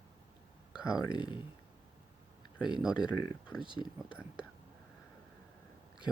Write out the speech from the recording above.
가을의 노래를 부르지 못한다.